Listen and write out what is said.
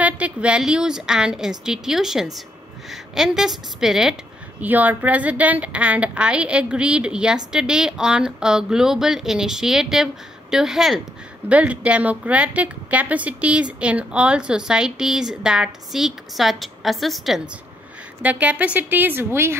Values and institutions. In this spirit, your president and I agreed yesterday on a global initiative to help build democratic capacities in all societies that seek such assistance. The capacities we